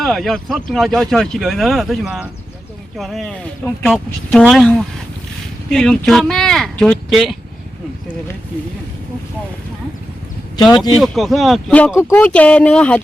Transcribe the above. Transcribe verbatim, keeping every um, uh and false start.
要草中要叫叫起来呢，都行嘛。cho này. Trong cho cho đấy không? Cái trong cho cho chế. Cho chị. Giờ cú cú chè nữa hả?